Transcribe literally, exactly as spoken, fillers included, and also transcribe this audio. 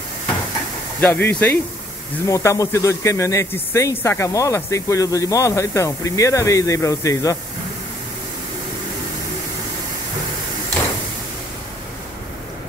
Já viu isso aí? Desmontar amortecedor de caminhonete sem saca-mola, sem colhedor de mola? Então, primeira vez aí pra vocês, ó.